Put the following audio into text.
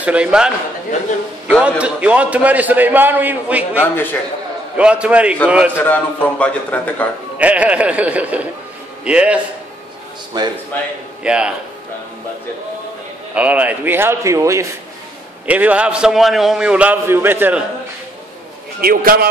Sulaiman? You want to marry Sulaiman? نعم يا شيخ. You want to marry? Good. Salman Serrano from Budget Rent a Car. Yes? Ismail. Yeah. From Budget. All right. We help you. If you have someone whom you love, you better you come.